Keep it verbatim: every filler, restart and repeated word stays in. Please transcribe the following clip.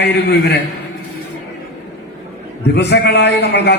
ആയിരുന്നു ഇവരെ. ദിവസങ്ങളായി നമ്മൾ.